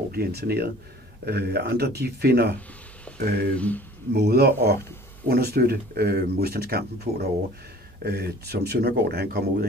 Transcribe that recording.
Bliver interneret. Andre de finder måder at understøtte modstandskampen på derovre. Som Søndergaard, da han kommer ud.